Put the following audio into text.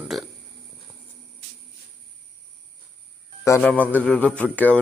ധനമന്ത്രിയുടെ പ്രഖ്യാപനം.